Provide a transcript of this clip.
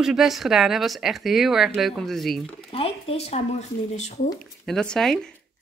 Zijn best gedaan. Hij was echt heel erg leuk om te zien. Kijk, deze gaat morgen mee naar school. En dat zijn?